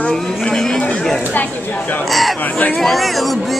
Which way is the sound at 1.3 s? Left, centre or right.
Left.